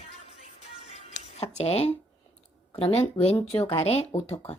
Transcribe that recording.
삭제. 그러면 왼쪽 아래 AutoCut.